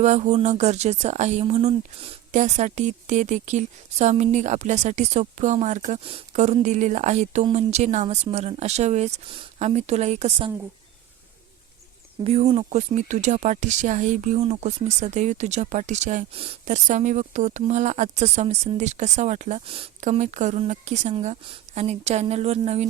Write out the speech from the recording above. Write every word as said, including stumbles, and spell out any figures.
होणं गरजेचं आहे. म्हणून त्यासाठी ते देखील स्वामींनी आपल्यासाठी सोपा मार्ग करून दिलेला आहे, तो म्हणजे नामस्मरण. अशा वेळेस आम्ही तुला एकच सांगू, भिवू नकोस, मी तुझ्या पाठीशी आहे. भिवू नकोस, मी सदैव तुझ्या पाठीशी आहे. तर स्वामी भक्तो, तुम्हाला आजचा स्वामी संदेश कसा वाटला कमेंट करून नक्की सांगा आणि चॅनलवर नवीन.